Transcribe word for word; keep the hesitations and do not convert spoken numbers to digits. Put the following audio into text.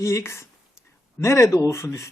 X nerede olsun istiyor?